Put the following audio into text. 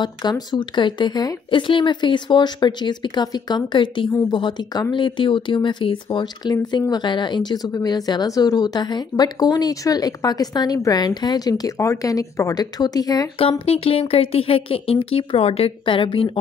बहुत कम सूट करते हैं, इसलिए मैं face wash purchase भी काफ़ी कम करती हूँ, बहुत ही कम लेती होती हूँ मैं face wash. Cleansing वगैरह इन चीज़ों पे मेरा ज़्यादा जोर होता है। बट को नेचुरल एक पाकिस्तानी ब्रांड है जिनकी ऑर्गेनिक प्रोडक्ट होती है। कंपनी क्लेम करती है कि इनकी प्रोडक्ट पैराबीन।